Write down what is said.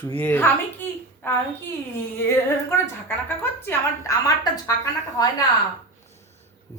শুয়ে। আমি কি এরকম করে ঝাঁকানাকা করছি? আমারটা ঝাঁকানাকা হয় না।